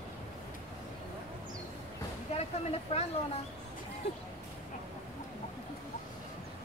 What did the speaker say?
You gotta come in the front, Lona.